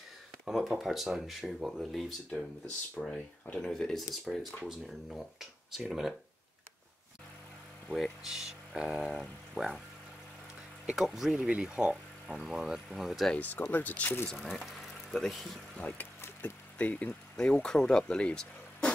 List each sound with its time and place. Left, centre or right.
0.5 s speech: centre
7.9 s speech: centre
9.0 s speech: centre
11.0 s speech: centre
11.4 s speech: centre
11.9 s speech: centre
13.4 s speech: left
14.7 s speech: centre
16.0 s a sound: left
17.4 s speech: centre